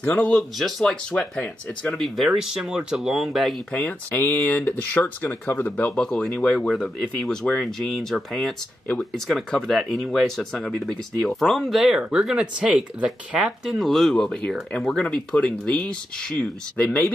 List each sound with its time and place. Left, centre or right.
0.2 s speech: centre
3.7 s speech: left
5.9 s speech: centre